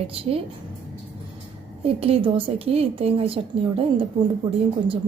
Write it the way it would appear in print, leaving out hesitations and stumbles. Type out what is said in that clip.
இட்லி தோசைக்கு தேங்காய் சட்னியோட இந்த பூண்டு பொடியும் கொஞ்சம்.